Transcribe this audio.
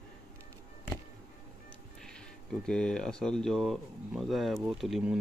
क्योंकि असल जो मज़ा है वो तो लीमू।